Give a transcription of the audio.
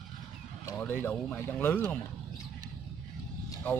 Rồi đi đủ mẹ chân lứ không à. Câu.